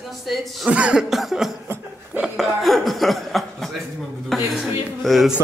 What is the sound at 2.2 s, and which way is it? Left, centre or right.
Chuckle, centre.